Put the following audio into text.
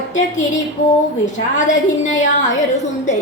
ഒറ്റക്കിരിപ്പു വിഷാദഖിന്നയായൊരു സുന്ദരി.